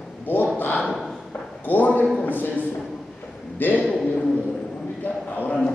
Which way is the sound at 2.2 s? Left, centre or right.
Left.